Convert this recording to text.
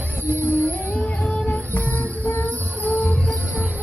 Suwe ora ketemu.